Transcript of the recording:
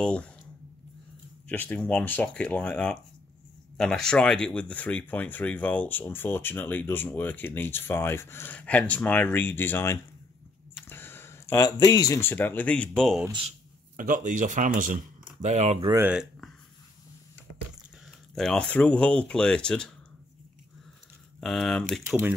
Just in one socket like that. And I tried it with the 3.3 volts. Unfortunately, it doesn't work. It needs 5. Hence my redesign. These, incidentally, these boards, I got these off Amazon. They are great. They are through-hole plated. They come in